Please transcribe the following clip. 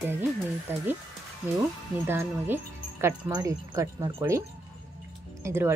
ನೀಟಾಗಿ ನೀವು ನಿಧಾನವಾಗಿ ಕಟ್ ಮಾಡ್ಕೊಳ್ಳಿ. ಇದ್ರ.